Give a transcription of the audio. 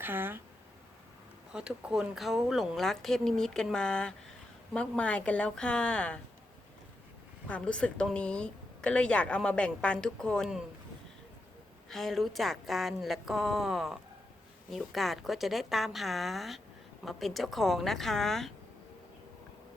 คะ เพราะทุกคนเขาหลงรักเทพนิมิตกันมา มากมายกันแล้วค่ะ ความรู้สึกตรงนี้ก็เลยอยากเอามาแบ่งปันทุกคน ให้รู้จักกันแล้วก็ มีโอกาสก็จะได้ตามหา มาเป็นเจ้าของนะคะ